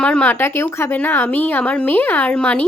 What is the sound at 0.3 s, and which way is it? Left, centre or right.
A woman's voice, left.